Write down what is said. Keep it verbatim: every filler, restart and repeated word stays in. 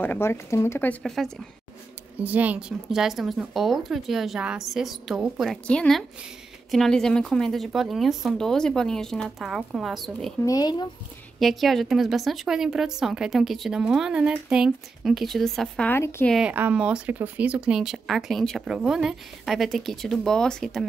Bora, bora que tem muita coisa pra fazer. Gente, já estamos no outro dia já, sextou por aqui, né? Finalizei uma encomenda de bolinhas, são doze bolinhas de Natal com laço vermelho. E aqui, ó, já temos bastante coisa em produção, que aí tem um kit da Moana, né? Tem um kit do Safari, que é a amostra que eu fiz, o cliente, a cliente aprovou, né? Aí vai ter kit do Bosque também.